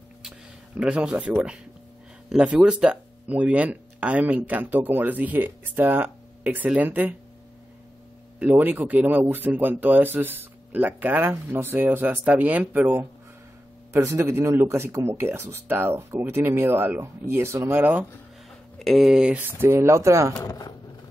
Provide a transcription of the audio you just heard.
Regresamos a la figura. La figura está muy bien. A mí me encantó, como les dije, está excelente. Lo único que no me gusta en cuanto a eso es la cara. No sé, o sea, está bien, pero siento que tiene un look así como que asustado, como que tiene miedo a algo. Y eso no me agradó. La otra.